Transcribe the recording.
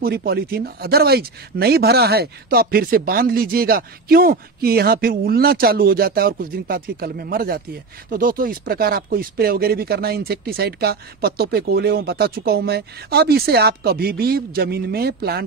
पूरी polythene otherwise नहीं भरा है तो आप फिर से बांध लीजिएगा, क्यों कि यहाँ फिर उलना चालू हो जाता है और कुछ दिन बाद की कलमें मर जाती है। तो दोस्तों इस प्रकार आपको स्प्रे वगैरह भी करना है इंसेक्टिसाइड का, पत्तों पे कोले वो बता चुका हूं मैं। अब इसे आप कभी भी जमीन में प्लांट